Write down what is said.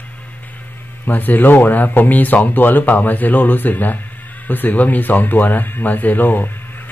มาเซโลนะผมมี2ตัวหรือเปล่ามาเซโลรู้สึกนะ รู้สึกว่ามี2ตัวนะมาเซโล